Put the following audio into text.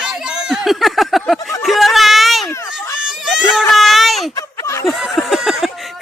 คืออะไร คืออะไร